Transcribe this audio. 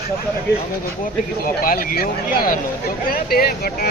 અમે તો ગોતી કીધું, આ પાલ ગયો ક્યાં? તો કે બે.